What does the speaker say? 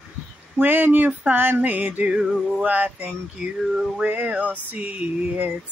When you finally do, I think you will see it's